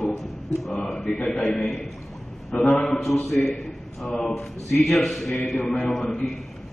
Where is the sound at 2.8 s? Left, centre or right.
Centre.